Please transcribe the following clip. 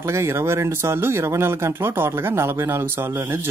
టోటల్గా 22 సార్లు, 24 గంటల్లో టోటల్గా 44 సార్లు అనేది.